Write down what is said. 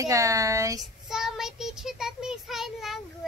Hi guys. So my teacher taught me sign language.